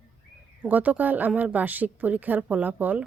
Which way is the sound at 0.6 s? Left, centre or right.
Right.